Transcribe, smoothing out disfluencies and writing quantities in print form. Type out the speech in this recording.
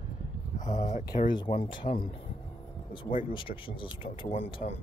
It carries 1 ton. Its weight restrictions is up to 1 ton.